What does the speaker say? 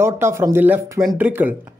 Aorta from the left ventricle.